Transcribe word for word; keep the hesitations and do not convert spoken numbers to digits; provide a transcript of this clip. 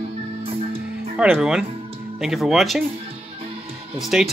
All right, everyone. Thank you for watching, and stay tuned.